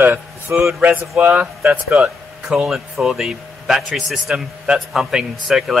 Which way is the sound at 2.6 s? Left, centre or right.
Centre.